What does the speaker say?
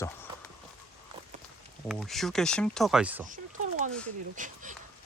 오, 휴게 쉼터가 있어. 쉼터로 가는 길이 이렇게.